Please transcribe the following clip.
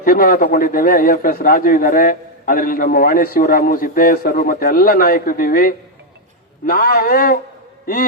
ತೀರ್ಮಾನ ತಗೊಂಡಿದ್ದೇವೆ. IFS Raju ಇದ್ದಾರೆ, ಅದರಲ್ಲಿ ನಮ್ಮ ವಾಣಿ ಶಿವರಾಮು, ಸಿದ್ದಯ್ಯ ಸರ್ ಮತ್ತೆ ಎಲ್ಲ ನಾಯಕರಿದ್ದೀವಿ. ನಾವು ಈ